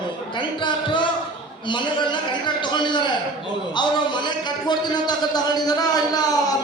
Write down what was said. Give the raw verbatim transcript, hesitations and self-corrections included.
Contractor ಮನೆಗಳನ್ನ contract ತಗೊಂಡಿದ್ದಾರೆ. ಅವರು ಮನೆ ಕಟ್ಕೊಡ್ತೀನಿ ಅಂತ ತಗೊಂಡಿದಾರ ಇಲ್ಲ?